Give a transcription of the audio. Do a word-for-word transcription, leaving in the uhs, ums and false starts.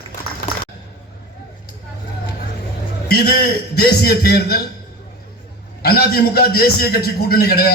இது தேசிய தேர்தல். அதிமுக தேசிய கட்சி கூட்டணி கிடையாது.